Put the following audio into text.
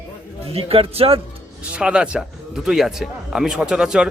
Liquor চা, সাদা চা দুটোই আছে। আমি সচরাচর।